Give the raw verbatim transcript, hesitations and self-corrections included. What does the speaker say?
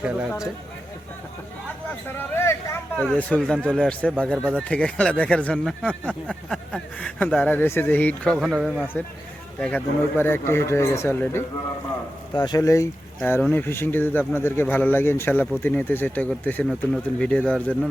খেলা হচ্ছে। এই যে সুলতান চলে আসছে বাঘের বাজার থেকে খেলা দেখার জন্য, দাঁড়া রয়েছে যে হিট কখন হবে মাছের দেখার জন্য। ওই পারে একটি হিট হয়ে গেছে অলরেডি। তো আসলেই রনি ফিশিংটি যদি আপনাদেরকে ভালো লাগে, ইনশাল্লাহ প্রতিনিয়ত চেষ্টা করতেছি নতুন নতুন ভিডিও দেওয়ার জন্য।